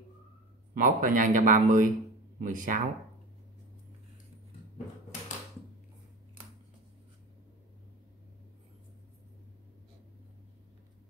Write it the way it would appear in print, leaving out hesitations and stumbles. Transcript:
1 là nhân cho 30 16.